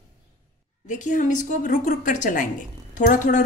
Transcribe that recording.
देखिए हम इसको अब रुक रुक कर चलाएंगे, थोड़ा थोड़ा।